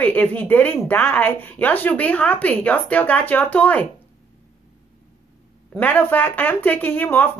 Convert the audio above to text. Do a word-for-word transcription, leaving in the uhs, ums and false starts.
If he didn't die, y'all should be happy. Y'all still got your toy. Matter of fact, I am taking him off.